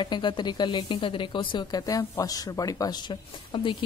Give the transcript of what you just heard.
बैठने का तरीका, लेटने का तरीका, उसे कहते हैं posture, body posture. अब देखिए।